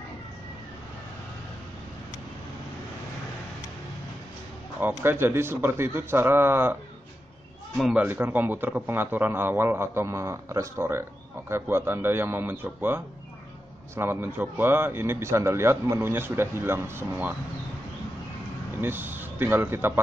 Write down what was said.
Oke, jadi seperti itu cara mengembalikan komputer ke pengaturan awal atau merestore. Oke, buat Anda yang mau mencoba, selamat mencoba. Ini bisa Anda lihat menunya sudah hilang semua. Ini tinggal kita